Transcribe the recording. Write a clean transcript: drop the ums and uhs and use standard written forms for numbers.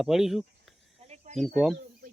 પડીશું એમ કોમ.